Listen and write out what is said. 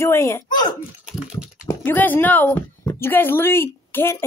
Doing it. You guys know, you guys literally can't.